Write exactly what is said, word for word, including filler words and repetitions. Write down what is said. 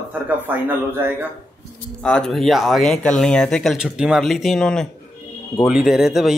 पत्थर का फाइनल हो जाएगा। आज भैया आ गए हैं, कल नहीं आए थे, कल छुट्टी मार ली थी इन्होंने, गोली दे रहे थे भैया।